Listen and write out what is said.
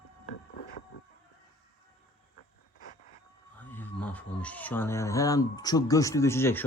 Ay, ev mahvolmuş. Şu an yani her an çok göçtü göçecek. Şu